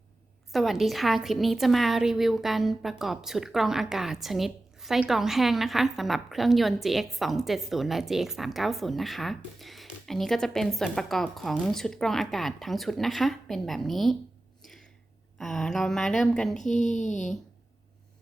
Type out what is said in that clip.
สวัสดีค่ะ คลิปนี้จะมารีวิวการประกอบชุดกรองอากาศชนิดไส้กรองแห้งนะคะสำหรับเครื่องยนต์ GX 270และ GX 390นะคะ อันนี้ก็จะเป็นส่วนประกอบของชุดกรองอากาศทั้งชุดนะคะ เป็นแบบนี้ เรามาเริ่มกันที่